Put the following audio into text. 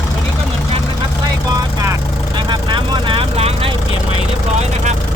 ตัวนี้ก็เหมือนกันนะครับไส้กรองอากาศนะครับ น้ำหม้อน้ำล้างให้เปลี่ยนใหม่เรียบร้อยนะครับ